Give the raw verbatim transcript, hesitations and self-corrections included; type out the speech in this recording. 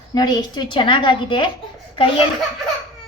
ನೋಡಿ ಎಷ್ಟು ಚೆನ್ನಾಗಾಗಿದೆ ಕೈಯಲ್ಲಿ.